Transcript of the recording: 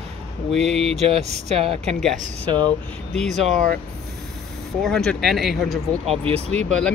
We just can guess. So these are 400 and 800 volt, obviously, but let